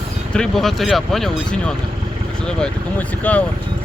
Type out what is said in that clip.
Три богатиря, поняв, уцінених. Так що давайте, кому цікаво.